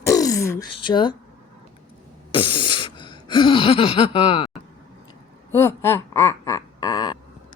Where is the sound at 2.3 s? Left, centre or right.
Centre.